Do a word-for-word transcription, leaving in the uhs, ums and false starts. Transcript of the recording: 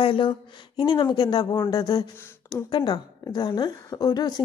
ആയല്ലോ. ഇനി നമുക്ക് എന്താ പോകേണ്ടത്? കണ്ടോ, ഇതാണ് ഒരു.